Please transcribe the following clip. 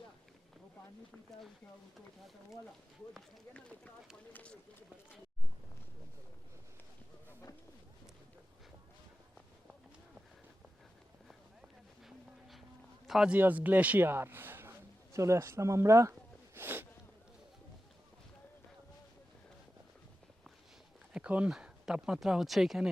Thajiwas glacier চলে আসলাম আমরা। এখন তাপমাত্রা হচ্ছে এখানে।